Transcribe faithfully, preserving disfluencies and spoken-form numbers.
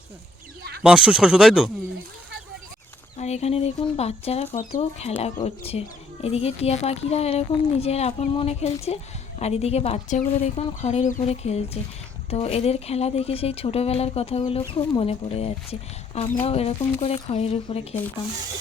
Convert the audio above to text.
পাঁচশো ছশো, তাই তো? আর এখানে দেখুন বাচ্চারা কত খেলা করছে। এদিকে টিয়া পাখিরা এরকম নিজের আপন মনে খেলছে, আর এদিকে বাচ্চাগুলো দেখুন খড়ের উপরে খেলছে। তো এদের খেলা দেখে সেই ছোটোবেলার কথাগুলো খুব মনে পড়ে যাচ্ছে। আমরাও এরকম করে খড়ের উপরে খেলতাম।